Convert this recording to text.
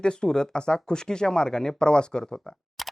ते सुरत असा खुशकीच्या मार्गाने प्रवास करत होता.